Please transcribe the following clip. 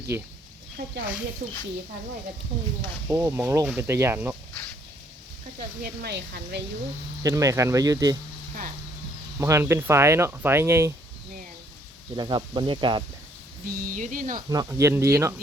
กี้ เขาเจ้าเฮ็ดทุกปีค่ะลอยกระทงอยู่วัด โอ้หมองลงเป็นตาย้านเนาะ เขาเจ้าเฮ็ดไม้ขันไว้อยู่ เฮ็ดไม้คันไว้อยู่ติ ค่ะ หมองหันเป็นฝายเนาะฝายใหญ่ แม่นค่ะ นี่แหละครับ บรรยากาศ ดีอยู่ดิเนาะ เนาะเย็นดีเนาะ